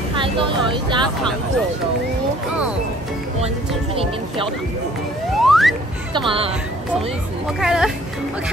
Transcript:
台中有一家糖果屋，我们进去里面挑糖果。干嘛？什么意思？我开了。